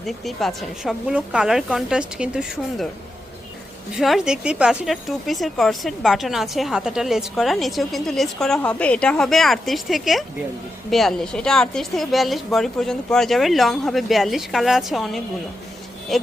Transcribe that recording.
দেখতেই পাচ্ছেন সবগুলো কালার কন্ট্রাস্ট কিন্তু সুন্দর। ভিউয়ার্স দেখতেই পাচ্ছেন এটা টু পিসের কর্সেট, বাটন আছে, হাতাটা লেজ করা, নিচেও কিন্তু লেজ করা হবে। এটা হবে 38 থেকে 42। এটা 38 থেকে 42 বডি পর্যন্ত পরা যাবে, লং হবে 42, কালার আছে অনেকগুলো।